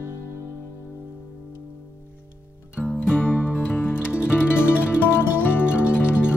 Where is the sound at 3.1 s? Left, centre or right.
Left.